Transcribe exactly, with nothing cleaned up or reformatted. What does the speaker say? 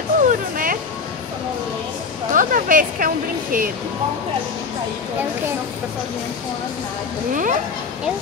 Puro, né? Toda vez que é um brinquedo. Eu quero. Hum? Eu.